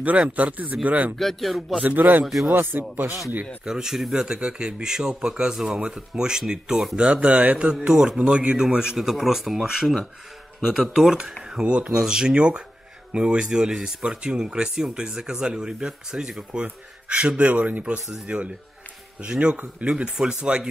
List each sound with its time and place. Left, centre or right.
0.0 s speech: right
1.1 s speech: centre
1.8 s a man's voice: right
3.6 s speech: centre; by 7.5 s right
7.8 s speech: centre
11.6 s speech: right
16.6 s speech: right